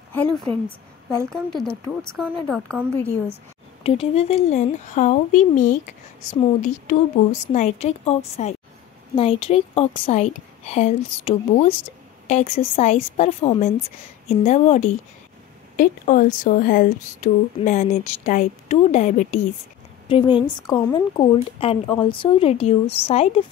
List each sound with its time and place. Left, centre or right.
0.1 s a woman's voice: centre
3.8 s a woman's voice: left